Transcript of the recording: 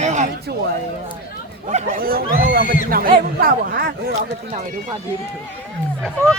ช่วย เอาไปกินน้ำ เฮ้ย มึงเปล่าบ่ฮะ เอาไปกินน้ำไปดูความดี